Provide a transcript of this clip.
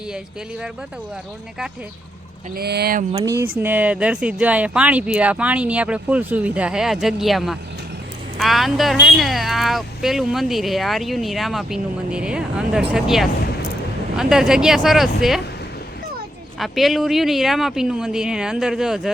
પહેલી વાર બતાવું આ રોડને કાંઠે. અને મનીષ ને દર્શિત જો અહીંયા પાણી પીવે. આ પાણીની આપણે ફૂલ સુવિધા છે આ જગ્યામાં. આ અંદર છે ને આ પેલું મંદિર છે, આર્યુની રામાપીરનું મંદિર છે. અંદર જગ્યા સરસ છે. આ પેલું રહ્યું ને ઈ રામાપીરનું મંદિર છે ને અંદર જો.